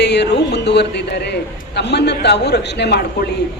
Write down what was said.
ಮುಂದುವರೆದಿದ್ದಾರೆ. ತಮ್ಮನ್ನ ತಾವು ರಕ್ಷಣೆ ಮಾಡ್ಕೊಳ್ಳಿ.